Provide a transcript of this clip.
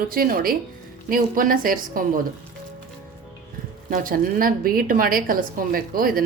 ರುಚಿ ನೋಡಿ ನೀವು ಉಪ್ಪನ್ನು ಸೇರಿಸ್ಕೊಬೋದು. ನಾವು ಚೆನ್ನಾಗಿ ಬೀಟ್ ಮಾಡೇ ಕಲಿಸ್ಕೊಬೇಕು. ಇದನ್ನು.